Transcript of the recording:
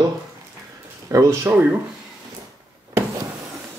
I will show you.